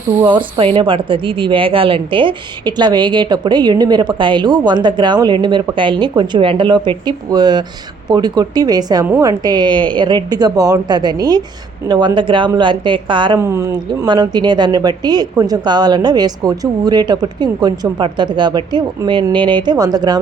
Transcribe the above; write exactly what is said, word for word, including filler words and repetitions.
Two hours పైన పడుతుంది ఇది వేగాలంటే. ఇట్లా వేగేటప్పుడే ఎండుమిరపకాయలు వంద గ్రాములు ఎండుమిరపకాయలని కొంచెం ఎండలో పెట్టి పొడి కొట్టి వేసాము. అంటే రెడ్గా బాగుంటుందని. వంద గ్రాములు అంటే కారం మనం తినేదాన్ని బట్టి కొంచెం కావాలన్నా వేసుకోవచ్చు. ఊరేటప్పటికి ఇంకొంచెం పడుతుంది కాబట్టి నేనైతే వంద గ్రాములు.